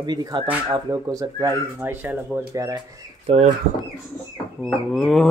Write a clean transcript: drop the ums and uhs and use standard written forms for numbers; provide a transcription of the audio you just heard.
अभी दिखाता हूँ आप लोगों को सरप्राइज़, माशाल्लाह बहुत प्यारा है। तो।